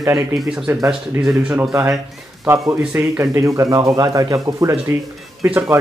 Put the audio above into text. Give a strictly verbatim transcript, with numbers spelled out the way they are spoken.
Ten eighty P सबसे best resolution होता है, तो आपको इसे ही कंटिन्यू करना होगा ताकि आपको full H D picture quality.